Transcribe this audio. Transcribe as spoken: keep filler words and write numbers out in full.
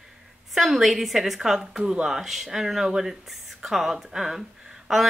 Some lady said it's called goulash. I don't know what it's called. Um, all